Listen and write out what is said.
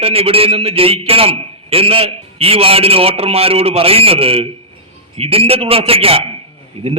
ഇവിടെ നിന്ന് ജയിക്കണം എന്ന് ഈ വാർഡിലെ വോട്ടർമാരോട് പറയുന്നത് ഇതിന്റെ തുടർച്ചയ്ക്കാ. ഇതിന്റെ.